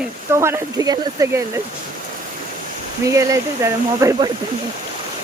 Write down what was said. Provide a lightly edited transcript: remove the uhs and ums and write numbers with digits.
তোমার আজকে গেল তো গেল, मी गेलाय तर त्याला मोबाईल पडतो नाही.